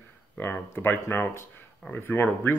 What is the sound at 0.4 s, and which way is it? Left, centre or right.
Speech, left.